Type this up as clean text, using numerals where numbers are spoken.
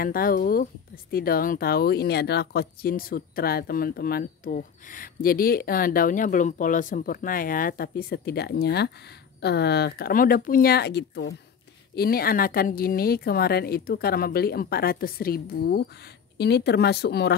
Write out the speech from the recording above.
Tahu? Pasti dong tahu, ini adalah Cochin Sutra teman-teman tuh. Jadi daunnya belum polos sempurna ya, tapi setidaknya Kak Rama udah punya gitu. Ini anakan gini kemarin itu Kak Rama beli 400.000. Ini termasuk murah.